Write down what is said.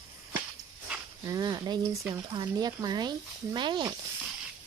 ได้ยินเสียงควานเรียกไหมคุณแม่